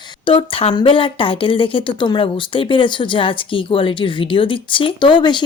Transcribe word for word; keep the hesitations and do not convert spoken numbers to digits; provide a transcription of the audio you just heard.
তো থাম্বনেল আর টাইটেল দেখে তো তোমরা বুঝতেই পেরেছো যে আজ কি কোয়ালিটির ভিডিও দিচ্ছি। তো বেশি।